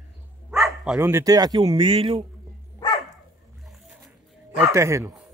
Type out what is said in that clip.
Olha, onde tem aqui o milho é o terreno.